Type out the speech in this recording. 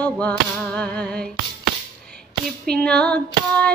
Ipinagpala.